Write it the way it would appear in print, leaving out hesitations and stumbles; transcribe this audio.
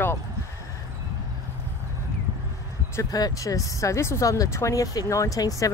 To purchase. So this was on the 20th in 1970.